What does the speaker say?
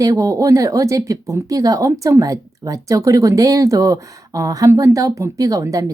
되고 오늘 어제 봄비가 엄청 왔죠. 그리고 내일도 한 번 더 봄비가 온답니다.